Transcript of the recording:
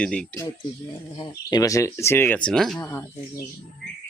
দিদি একটু। হ্যাঁ। এই পাশে ছিঁড়ে গেছে না? হ্যাঁ।